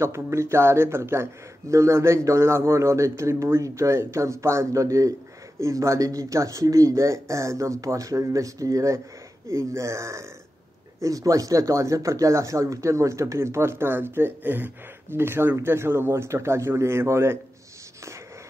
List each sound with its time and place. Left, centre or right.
0.0 s speech: right
11.0 s speech: right